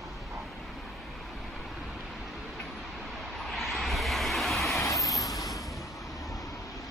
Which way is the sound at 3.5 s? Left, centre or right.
Centre.